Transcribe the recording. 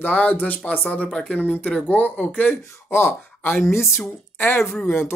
Das passadas para quem não me entregou, ok? Ó, I miss you everyone.